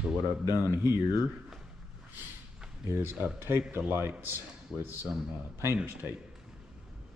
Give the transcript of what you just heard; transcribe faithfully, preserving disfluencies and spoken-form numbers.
So what I've done here is I've taped the lights with some uh, painter's tape.